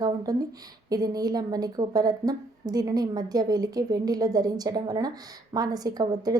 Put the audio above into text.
ఉంటుంది. ఇది నీలమణికి ఉపరత్నం. దీనిని మధ్య వేలికి వెండిలో ధరించడం వలన మానసిక ఒత్తిడి.